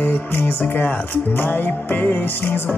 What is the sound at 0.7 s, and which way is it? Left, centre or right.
Speech, left.